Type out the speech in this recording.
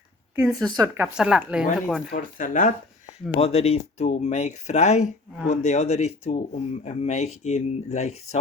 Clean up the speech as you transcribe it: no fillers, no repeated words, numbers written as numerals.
กินสดๆกับสลัดเลยนะ ทุกคน One is for salad, other is to make fry, and the other is to make in like.